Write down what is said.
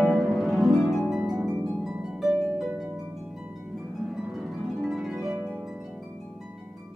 (no speech)